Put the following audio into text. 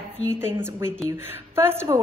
A few things with you. First of all,